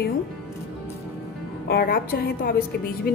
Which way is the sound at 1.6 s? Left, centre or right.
Left.